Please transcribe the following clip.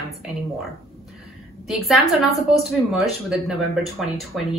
Anymore. The exams are not supposed to be merged with the November 2020